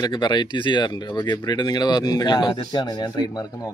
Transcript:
Varieties ചെയ്യാറുണ്ട്. അപ്പോൾ ഗബ്രിയുടെ നിങ്ങളുടെ ഭാഗത്ത് നിന്ന് എന്തെങ്കിലും ഉണ്ടോ? ആദ്യത്തെയാണ് ഞാൻ ട്രേഡ് മാർക്ക്.